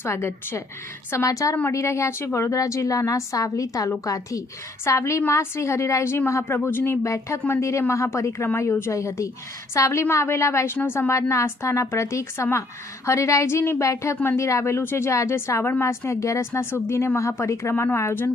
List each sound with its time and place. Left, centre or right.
0.0 s a woman's voice: left
7.0 s a woman's voice: left
10.8 s a woman's voice: left